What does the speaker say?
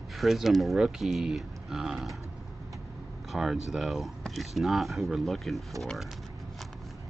Prizm rookie cards, though. Just not who we're looking for.